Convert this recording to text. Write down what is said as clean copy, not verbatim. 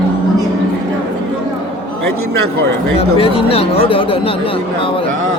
ဘဲကြီးနတ်ခေါ်တယ်ဘဲကြီး ဘဲကြီးနတ်ဟုတ်တယ်ဟုတ်တယ်နတ်နတ်မှားပါတယ်။